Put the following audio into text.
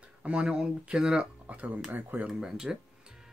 Ama hani onu bir kenara atalım, yani koyalım bence.